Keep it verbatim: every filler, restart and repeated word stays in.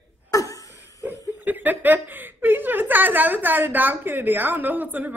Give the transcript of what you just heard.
Be sure to tag Valentine and Dom Kennedy. I don't know who's.